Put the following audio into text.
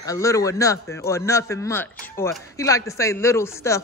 A little or nothing, or nothing much. Or he like to say little stuff.